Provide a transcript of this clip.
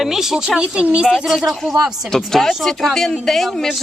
По квітень місяць розрахувався. Тобто 21 день ми вже.